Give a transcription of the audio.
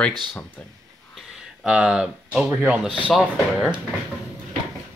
Breaks something. Over here on the software,